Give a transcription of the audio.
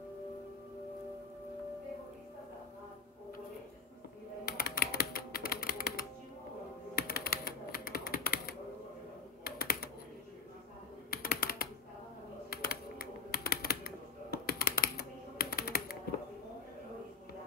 Terroristas armados com colete suicida.